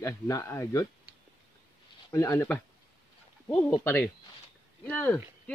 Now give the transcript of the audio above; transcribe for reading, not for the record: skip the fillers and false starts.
Naa gyud. Ano pa? Oo, pare. Ina.